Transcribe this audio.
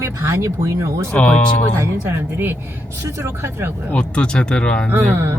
반이 보이는 옷을 걸치고 다니는 사람들이 수두룩 하더라고요. 옷도 제대로 안 입고.